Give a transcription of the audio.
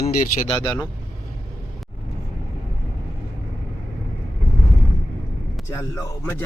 મંદિર છે દાદાનું. ચાલો, મજા.